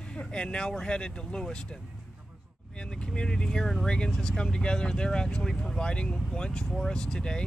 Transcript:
And now we're headed to Lewiston. And the community here in Riggins has come together. They're actually providing lunch for us today.